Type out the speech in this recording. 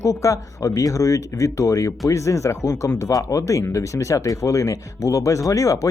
Кубка обігрують Віторію Пильзень з рахунком 2-1. До 80-ї хвилини було без голів, а потім